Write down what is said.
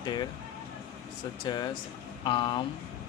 Such as arm.